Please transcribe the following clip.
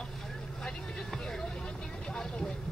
I think we just here. It just needs to be out of the way.